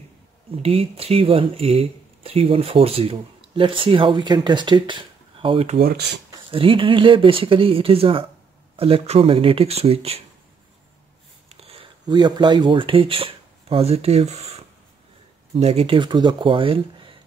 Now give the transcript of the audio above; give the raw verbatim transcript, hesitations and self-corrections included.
D three one A three one four zero. Let's see how we can test it, how it works. Reed relay, basically it is a electromagnetic switch. We apply voltage positive, negative to the coil.